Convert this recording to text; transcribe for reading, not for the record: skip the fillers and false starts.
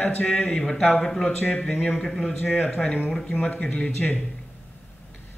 છે, એ વટાવ કેટલો છે, પ્રીમિયમ કેટલું છે અથવા એની મૂળ કિંમત કેટલી છે.